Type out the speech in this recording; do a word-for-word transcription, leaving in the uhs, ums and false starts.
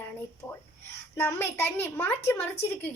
ഇപ്പോൾ. നമ്മെ തന്നെ മാറ്റിമറിച്ചിരിക്കുക.